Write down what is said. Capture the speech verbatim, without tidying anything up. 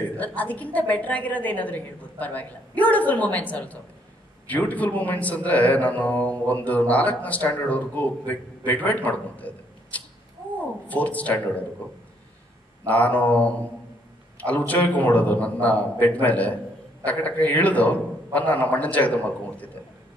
ಅದಕ್ಕಿಂತ ಬೆಟರ್ ಆಗಿರೋದೇನಾದ್ರೂ ಹೇಳ್ಬೋದು, ಪರವಾಗಿಲ್ಲ. Beautiful moments also. Beautiful moments ಅಂದ್ರೆ ನಾನು ಒಂದು ನಾಲ್ಕನೇ ಸ್ಟ್ಯಾಂಡರ್ಡ್ ವರೆಗೂ bed bed wait ಮಾಡ್ಕೊಂತ ಇದ್ದೆ. ಫೋರ್ತ್ ಸ್ಟ್ಯಾಂಡರ್ಡ್ ವರೆಗೂ ನಾನು ಅಲ್ಲಿ ಉಚ್ಚೋಯ್ಕೊಂಡ್ಬಿಡೋದು ನನ್ನ ಬೆಡ್ ಮೇಲೆ. ಟಕ ಟಕ ಇಳಿದು ಬಂದು ನಮ್ಮ ಅಣ್ಣನ ಜಾಗದಲ್ಲಿ ಮಲ್ಕೊಂಡ್ಬಿಡ್ತಿದ್ದೆ.